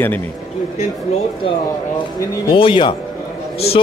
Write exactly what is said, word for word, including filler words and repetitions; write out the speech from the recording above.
Enemy. You can float uh, uh, in even. Oh yeah. So.